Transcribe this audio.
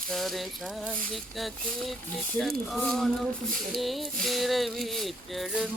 சாந்திக்க கீர்த்தித்த காணும் நீ திரை வீட்டெழுந்த.